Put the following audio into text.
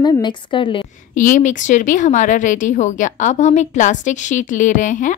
में मिक्स कर लें। ये मिक्सचर भी हमारा रेडी हो गया। अब हम एक प्लास्टिक शीट ले रहे हैं।